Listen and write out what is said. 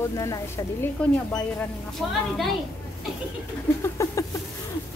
Na na siya. Dili ko niya bayaran ng ako mama. Day.